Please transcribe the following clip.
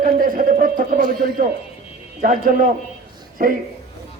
কাণ্ডের সাথে প্রত্যক্ষভাবে জড়িত, যার জন্য সেই।